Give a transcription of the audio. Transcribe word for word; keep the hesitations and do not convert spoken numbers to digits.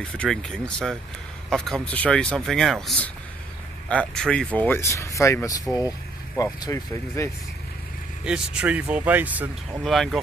For drinking, so I've come to show you something else. At Trefor, it's famous for, well, two things. This is Trefor Basin on the Llangollen.